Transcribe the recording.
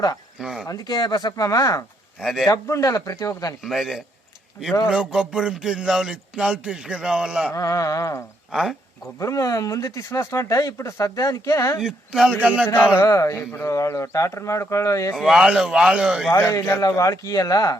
అందుకే బసప్ప మామ, అదే. డబ్బు ఉండాలి ప్రతి ఒక్కదానికి. మరి ఇప్పుడు కొబ్బరి తిందాం, ఇత్తనాలు తీసుకురావాలా? ఆ? కొబ్బరి ముందు తీసుకుని వస్తామంటే ఇప్పుడు సద్యానికే ఇత్తనాలు కన్నా విత్తనాలు కావాలి. ఇప్పుడు వాళ్ళు టాటర్ మాడుకోళ్ళు వేసి వాళ్ళు వాళ్ళు వాళ్ళు ఇదెలా వాళ్ళకి ఇయ్యాలా.